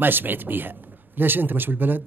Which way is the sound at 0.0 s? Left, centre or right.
Right.